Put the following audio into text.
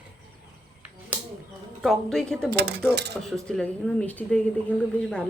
টক দই খেতে বড্ড অস্বস্তি লাগে, কিন্তু মিষ্টি দই খেতে কিন্তু বেশ ভালো।